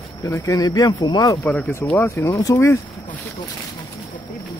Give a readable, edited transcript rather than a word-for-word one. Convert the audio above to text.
Tienes que ir bien fumado para que subas, si no, no subís. Con cinco.